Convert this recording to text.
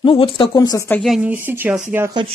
Ну вот в таком состоянии сейчас я хочу.